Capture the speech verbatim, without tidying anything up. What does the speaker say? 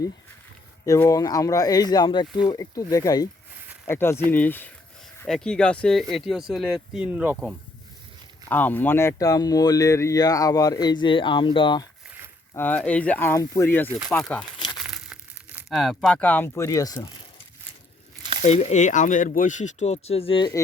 এবং আমরা এই যে আমরা একটু একটু দেখাই একটা জিনিস, একই গাছে এটি হচ্ছে তিন রকম আম, মানে একটা মোলের ইয়া, আবার এই যে আমটা, এই যে আম পড়ি আছে পাকা, হ্যাঁ পাকা আম পড়ি আছে। এই এই আমের বৈশিষ্ট্য হচ্ছে যে।